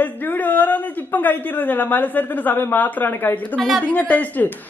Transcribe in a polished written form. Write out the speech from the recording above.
ഡ്യൂഡി ഓരോന്ന് ഇപ്പം കഴിക്കരുത്, മത്സരത്തിന്റെ സമയം മാത്രമാണ് കഴിക്കുന്നത്. മുടിഞ്ഞ ടേസ്റ്റ്.